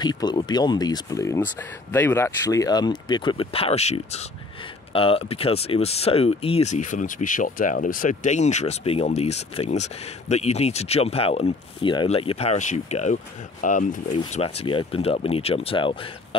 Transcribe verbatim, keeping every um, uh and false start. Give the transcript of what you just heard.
People that would be on these balloons, they would actually um, be equipped with parachutes. Uh, because it was so easy for them to be shot down. It was so dangerous being on these things that you'd need to jump out and, you know, let your parachute go. Um, they automatically opened up when you jumped out.